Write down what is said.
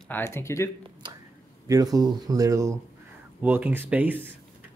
I think you do. Beautiful little working space.